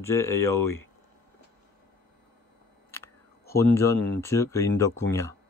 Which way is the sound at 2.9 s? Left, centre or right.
Centre.